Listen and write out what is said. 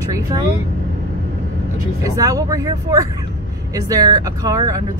Tree fell? A tree fell. Is that what we're here for? Is there a car under the